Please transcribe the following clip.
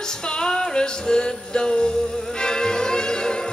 As far as the door.